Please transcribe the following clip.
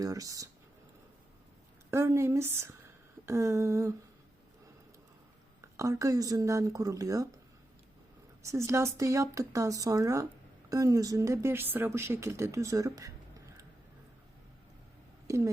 Örneğimiz arka yüzünden kuruluyor. Siz lastiği yaptıktan sonra ön yüzünde bir sıra bu şekilde düz örüp ilmek.